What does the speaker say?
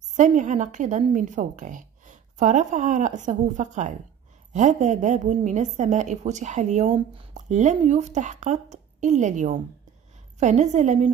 سمع نقيضا من فوقه، فرفع رأسه فقال: هذا باب من السماء فتح اليوم لم يفتح قط إلا اليوم. فنزل منه.